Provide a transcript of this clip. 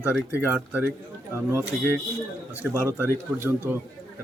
তারিখ থেকে 8 তারিখ, 9 থেকে আজকে 12 তারিখ পর্যন্ত।